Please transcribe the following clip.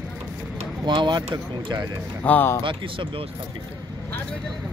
वहाँ वार्ड तक पहुँचाया जाएगा। हाँ। बाकी सब व्यवस्था ठीक है।